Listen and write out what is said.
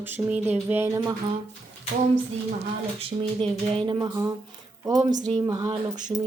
लक्ष्मी देव्याय नमः. ओम श्री महालक्ष्मी देव्याय नमः. ओम श्री महालक्ष्मी.